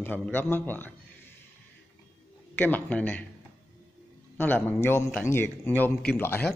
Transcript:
Thời mình gấp mắt lại. Cái mặt này nè, nó là bằng nhôm tản nhiệt, nhôm kim loại hết.